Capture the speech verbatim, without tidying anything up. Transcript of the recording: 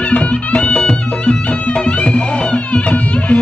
(no speech)